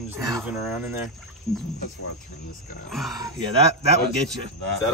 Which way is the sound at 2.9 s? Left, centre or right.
Centre.